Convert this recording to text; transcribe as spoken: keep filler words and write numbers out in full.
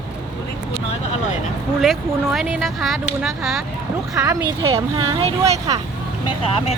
ภูเล็กภูน้อยก็อร่อยนะ ภูเล็กภูน้อยนี่นะคะ ดูนะคะ ลูกค้ามีแถมฮาให้ด้วยค่ะ แม่ค้าแม่